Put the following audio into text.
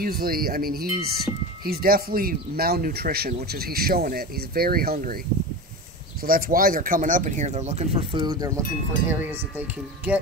Usually, I mean, he's definitely malnutrition, which is he's showing it. He's very hungry. So that's why they're coming up in here. They're looking for food. They're looking for areas that they can get.